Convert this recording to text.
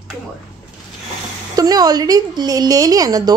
तुमने ऑलरेडी ले लिया ना दो?